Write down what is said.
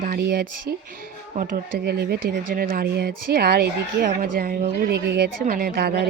দাঁড়িয়ে আছি, অটোর থেকে নেমে ট্রেনের জন্য দাঁড়িয়ে আছি। আর এদিকে আমার জামাইবাবু রেগে গেছে, মানে দাদা।